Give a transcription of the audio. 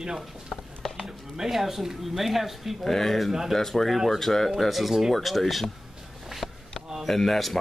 You know, we may have some people. And that's where he works at. That's his little workstation. And that's my